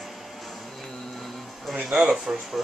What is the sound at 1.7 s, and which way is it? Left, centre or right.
Speech, centre.